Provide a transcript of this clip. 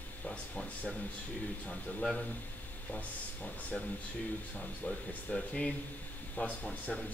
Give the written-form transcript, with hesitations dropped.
plus 0.72 times 11 plus 0.72 times lowercase 13 plus 0.72.